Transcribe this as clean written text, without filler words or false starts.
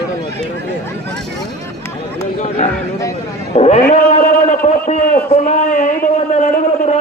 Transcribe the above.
రెండవ రౌండ్ పూర్తి చేసుకున్నాయి. 500 అడుగుల.